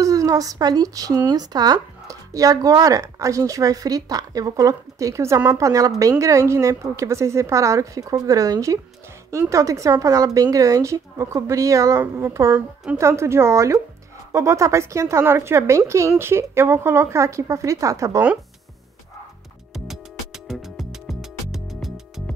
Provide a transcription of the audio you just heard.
Os nossos palitinhos, tá? E agora, a gente vai fritar. Eu vou ter que usar uma panela bem grande, né? Porque vocês repararam que ficou grande. Então, tem que ser uma panela bem grande. Vou cobrir ela, vou pôr um tanto de óleo. Vou botar pra esquentar na hora que estiver bem quente, eu vou colocar aqui pra fritar, tá bom?